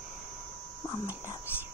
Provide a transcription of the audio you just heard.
Mama loves you.